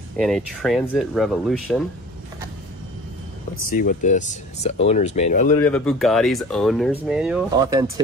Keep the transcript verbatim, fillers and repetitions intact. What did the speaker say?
And a Transit Revolution. Let's see what this, it's the owner's manual. I literally have a Bugatti's owner's manual. Authenticity.